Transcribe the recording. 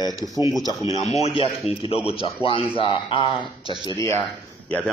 Kifungu cha 11 kifungu kidogo cha kwanza a cha sheria ya vyama.